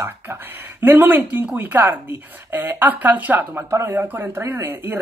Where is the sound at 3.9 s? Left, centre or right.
Right.